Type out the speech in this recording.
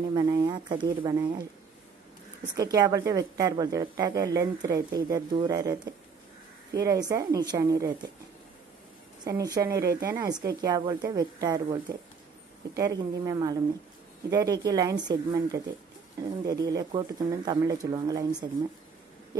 बनाया, खदीर बनाया। इसके क्या बोलते? वेक्टर बोलते। वेक्टर के लेंथ रहते, इधर दूर रहते, फिर ऐसा निशानी रहते, ऐसा निशानी रहते हैं ना, इसके क्या बोलते? वेक्टर बोलते। वेक्टर हिंदी में मालूम नहीं। इधर एक ही லைன் செக்மெண்ட் रहते, அதுவும் தெரியல. கோட்டு துண்டுன்னு தமிழில் சொல்லுவாங்க, லைன் செக்மெண்ட்.